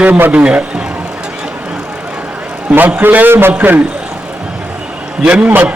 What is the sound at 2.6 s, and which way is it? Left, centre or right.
A man's voice, right.